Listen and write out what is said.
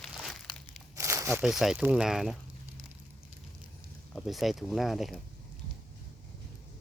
เอาไปใส่ทุ่งนานะ เอาไปใส่ทุ่งนาได้ครับ